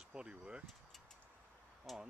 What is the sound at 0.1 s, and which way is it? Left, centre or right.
Speech, centre.